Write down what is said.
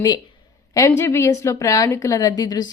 ఎంజీబీఎస్లో ప్రయాణికుల రద్దీ దృష్ట్యా.